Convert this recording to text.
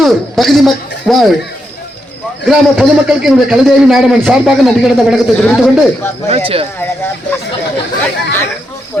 பகுதி வாழ் கிராம பொதுமக்களுக்கு என்னுடைய கலைதேவி நாடமன் சார்பாக நன்றி கடந்த வணக்கத்தை தெரிவித்துக் கொண்டு. அழகா பேசுறாரு. அன்பு.